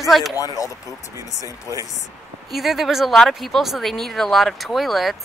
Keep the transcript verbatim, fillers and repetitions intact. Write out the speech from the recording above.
Like, they wanted all the poop to be in the same place. Either there was a lot of people, so they needed a lot of toilets.